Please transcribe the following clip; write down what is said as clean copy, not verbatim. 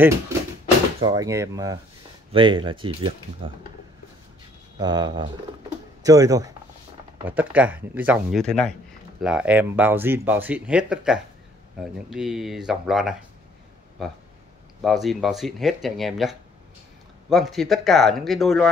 Thêm cho anh em về là chỉ việc chơi thôi. Và tất cả những cái dòng như thế này là em bao zin bao xịn hết tất cả những cái dòng loa này. Vâng, bao zin bao xịn hết nha anh em nhé. Vâng, thì tất cả những cái đôi loa.